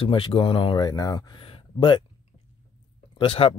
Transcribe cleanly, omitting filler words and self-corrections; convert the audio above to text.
Too much going on right now. But let's hop.